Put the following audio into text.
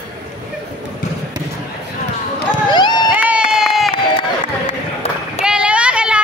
¡Que le baje la